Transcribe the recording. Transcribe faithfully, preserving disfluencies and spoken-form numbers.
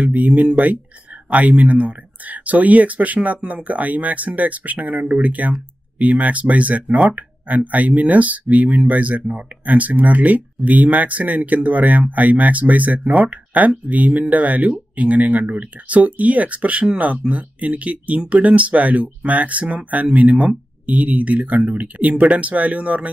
V min by I min എന്ന് പറയും. So ഈ എക്സ്പ്രഷനകത്ത് നമുക്ക് I മാക്സിന്റെ എക്സ്പ്രഷൻ എങ്ങനെ കണ്ടുപിടിക്കാം? V max by Z naught and I min is V min by Z naught. And similarly V മാക്സിന് എനിക്ക് എന്ത് പറയാം? I max by Z naught and V മിന്റെ value ഇങ്ങനെയും കണ്ടുപിടിക്കാം. സോ ഈ എക്സ്പ്രഷനകത്ത് നിന്ന് എനിക്ക് impedance value maximum and minimum ഈ രീതിയിൽ കണ്ടുപിടിക്കാം. ഇമ്പിഡൻസ് വാല്യൂ എന്ന് പറഞ്ഞു.